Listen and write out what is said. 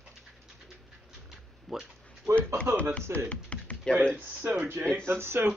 What? Wait, oh, that's sick. Wait, Yeah, but it's so jank. That's so.